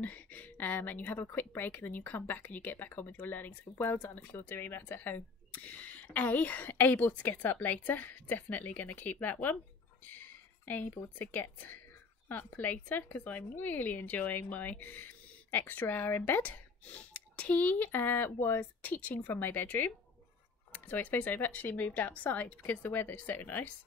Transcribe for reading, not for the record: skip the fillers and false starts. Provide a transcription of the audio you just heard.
And you have a quick break and then you come back and you get back on with your learning. So well done if you're doing that at home. A, able to get up later. Definitely going to keep that one. Able to get up later because I'm really enjoying my extra hour in bed. T was teaching from my bedroom. So I suppose I've actually moved outside because the weather's so nice.